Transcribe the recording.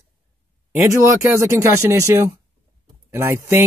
Andrew Luck has a concussion issue, and I think